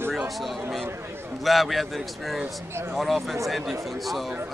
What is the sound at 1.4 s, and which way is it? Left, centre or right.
Speech, centre.